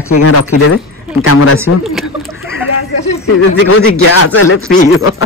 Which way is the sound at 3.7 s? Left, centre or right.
Left.